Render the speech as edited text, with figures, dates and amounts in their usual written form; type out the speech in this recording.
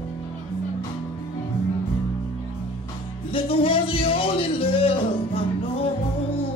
Liquor was the only love I know.